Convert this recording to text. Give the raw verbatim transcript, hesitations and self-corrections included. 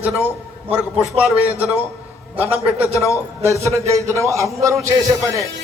మరొక పుష్పాలు వేయించడం, దండం పెట్టించడం, దర్శనం చేయించడం అందరూ చేసే పనే.